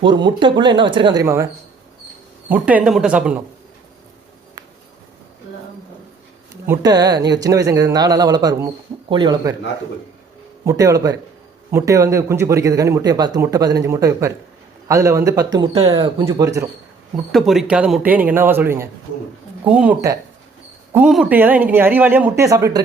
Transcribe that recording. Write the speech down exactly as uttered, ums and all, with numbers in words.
ஒரு முட்டைக்குள்ளே என்ன வச்சிருக்கான் தெரியுமா அவன்? முட்டை எந்த முட்டை சாப்பிடணும்? முட்டை நீங்கள் சின்ன வயசுங்க நானெல்லாம் வளர்ப்பார், கோழி வளர்ப்பார், முட்டையை வளர்ப்பார். முட்டையை வந்து குஞ்சு பொரிக்கிறதுக்காண்டி முட்டையை பத்து முட்டை பதினஞ்சு முட்டை வைப்பார். அதில் வந்து பத்து முட்டை குஞ்சு பொரிச்சிடும். முட்டை பொரிக்காத முட்டையை நீங்கள் என்னவா சொல்லுவீங்க? கூ முட்டை. கூ முட்டையை தான் இன்றைக்கி நீ அறிவாளியாக முட்டையை சாப்பிட்டுட்டு இருக்க.